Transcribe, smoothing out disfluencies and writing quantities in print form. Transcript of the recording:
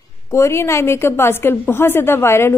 Korean eye makeup आजकल बहुत ज्यादा वायरल।